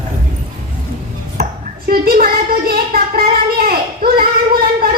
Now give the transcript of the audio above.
श्रुती, मला तुझी एक तक्रार आली आहे. तू लहान मुलांकडून.